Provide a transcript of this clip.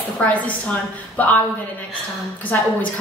The prize this time, but I will get it next time because I always come.